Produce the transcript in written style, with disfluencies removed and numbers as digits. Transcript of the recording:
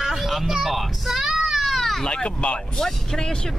I'm the boss. Like a boss. What? Can I ask you a